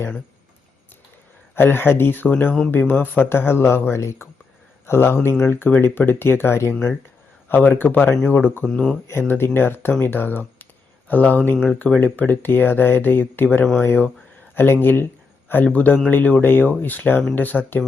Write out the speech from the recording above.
അൽ ഹദീസൂനഹും ബിമാ ഫതഹല്ലാഹു അലൈക്കും, അള്ളാഹു നിങ്ങൾക്ക് വെളിപ്പെടുത്തിയ കാര്യങ്ങൾ അവർക്ക് പറഞ്ഞു കൊടുക്കുന്നു എന്നതിന്റെ അർത്ഥം ഇതാകാം. അള്ളാഹു നിങ്ങൾക്ക് വെളിപ്പെടുത്തിയ, അതായത് യുക്തിപരമായോ അല്ലെങ്കിൽ അത്ഭുതങ്ങളിലൂടെയോ ഇസ്ലാമിന്റെ സത്യം.